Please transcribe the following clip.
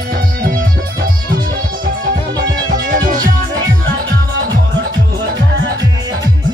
जाने लगावा घर टोला रे।